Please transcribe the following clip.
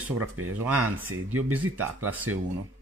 Sovrappeso, anzi di obesità classe 1.